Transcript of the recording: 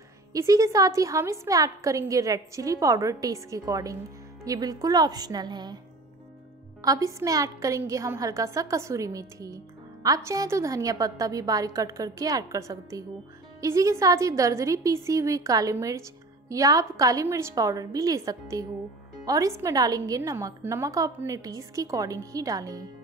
इसी के साथ ही हम इसमें ऐड करेंगे red chilli powder test के अकॉर्डिंग, ये बिल्कुल ऑप्शनल है। अब इसमें ऐड करेंगे हम हल्का सा कसूरी मेथी। आप चाहें तो धनिया पत्ता भी बारीक कट करके ऐड कर सकते हो। इसी के साथ ही दरदरी पीसी हुई काली मिर्च या आप काली मिर्च पाउडर भी ले सकते हो। और इसमें डालेंगे नमक। नमक आप अपने टेस्ट के अकॉर्डिंग ही डालें।